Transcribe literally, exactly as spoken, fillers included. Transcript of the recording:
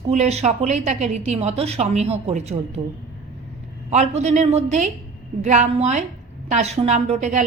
স্কুলের সকলেই তাকে রীতিমতো সমীহ করে চলত। অল্পদিনের মধ্যেই গ্রামময় তার সুনাম রটে গেল।